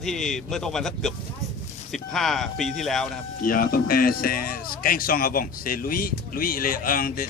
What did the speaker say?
ที่เมื่อประมาณสักเกือบ15 ปีที่แล้วนะครับ Il y a à peu près 15 ans avant. C'est lui, il est un des